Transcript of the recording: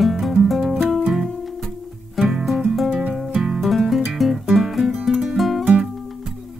(no speech)